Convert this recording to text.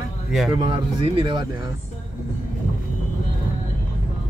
Iya. Memang harus di sini lewatnya.